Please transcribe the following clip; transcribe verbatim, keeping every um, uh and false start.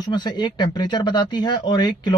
उसमें से एक टेम्परेचर बताती है और एक किलो।